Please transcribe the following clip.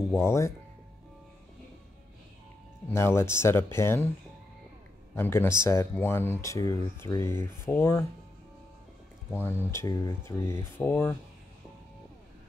Wallet. Now let's set a PIN. I'm going to set 1, 2, 3, 4. 1, 2, 3, 4.